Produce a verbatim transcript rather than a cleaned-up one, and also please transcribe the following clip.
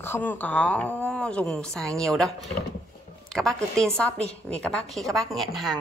Không có dùng xài nhiều đâu. Các bác cứ tin shop đi, vì các bác khi các bác nhận hàng.